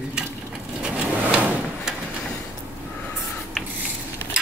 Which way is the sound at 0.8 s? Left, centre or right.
Right.